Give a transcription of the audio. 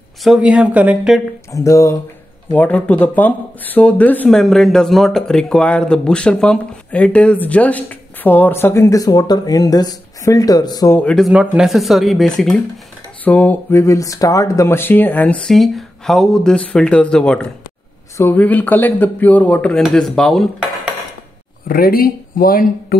So we have connected the water to the pump. So this membrane does not require the booster pump. It is just for sucking this water in this filter. So it is not necessary basically. So we will start the machine and see how this filters the water. So we will collect the pure water in this bowl. Ready? 1, 2.